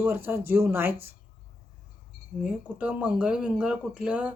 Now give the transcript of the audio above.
वरचा जीव नाहीच. मी कुठं मंगळ विंगळ कुठलं.